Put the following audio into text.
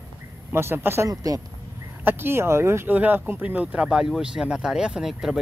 Mostrando, passando o tempo. Aqui, ó, eu já cumpri meu trabalho hoje, assim, a minha tarefa, né? Que trabalhei.